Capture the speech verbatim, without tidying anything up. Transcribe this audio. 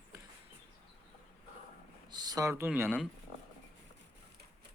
Sardunyanın.